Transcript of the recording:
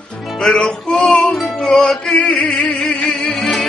Pero junto aquí.